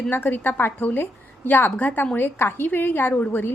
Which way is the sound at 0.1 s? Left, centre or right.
Left.